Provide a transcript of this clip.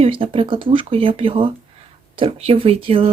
І ось, наприклад, вушко я б його трохи виділила.